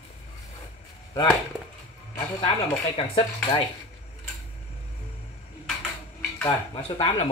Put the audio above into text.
Rồi, mã số 8 là một cây cần xích đây. Rồi, mã số 8 là.